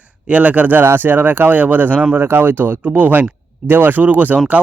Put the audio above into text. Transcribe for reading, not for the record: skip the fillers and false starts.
এলাকার যারা আছে এরা খাওয়াইয়া বাদাছেন, আমরা খাওয়াই তো একটু বউ ফাইন দেওয়া শুরু করছে। এখন।